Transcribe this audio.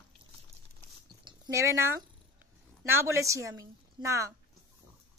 নেবে না, না বলেছি আমি, না।